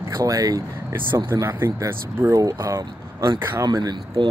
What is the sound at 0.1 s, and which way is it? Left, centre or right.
Speech, right.